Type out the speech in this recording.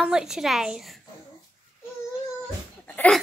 How much are these?